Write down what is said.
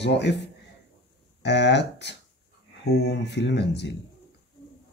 وظائف at home في المنزل.